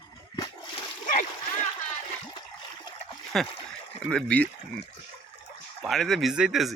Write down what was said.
পানিতে ভিজাইতেছি।